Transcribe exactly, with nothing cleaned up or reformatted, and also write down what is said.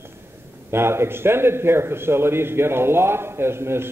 Now, extended care facilities get a lot, as Miz